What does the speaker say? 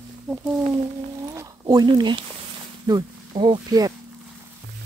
โอ้โห อุ้ย นู่นไง นู่น โอ้โห เพียบ